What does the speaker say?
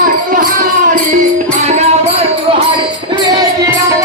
तुहारी, आना तुहारी वेगी.